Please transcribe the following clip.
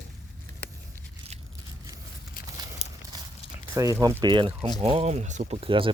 ใส่หอมเปรย์นะหอมๆซุปมะเขือใส่